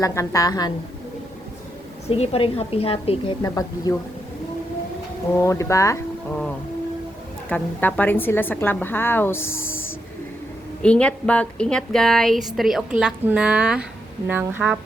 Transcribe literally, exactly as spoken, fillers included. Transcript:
Kantahan. Sige pa rin happy-happy kahit na bagyo. Oh, di ba? Oh. Kanta pa rin sila sa clubhouse. Ingat bag, ingat guys, three o'clock na ng hapon.